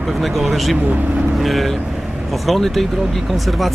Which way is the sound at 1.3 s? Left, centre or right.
Centre.